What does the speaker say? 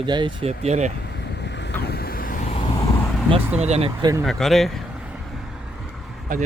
જાય છે અત્યારે મસ્ત મજાના એક ફ્રેન્ડના ઘરે. આજે.